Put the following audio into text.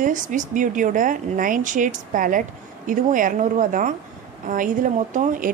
இது Swiss பியூட்டியோட 9 shades ballot. இதுவும் 200 ரூபா தான். இதில் மொத்தம்